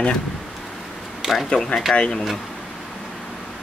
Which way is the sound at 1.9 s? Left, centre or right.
Left.